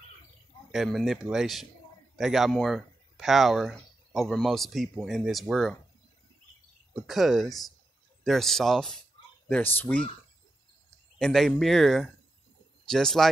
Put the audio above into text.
at manipulation. They got more power over most people in this world because they're soft, they're sweet, and they mirror just like